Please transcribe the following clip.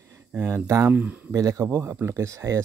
দাম বেলেগ হ'ব, আপোনালোকে চাই আছে।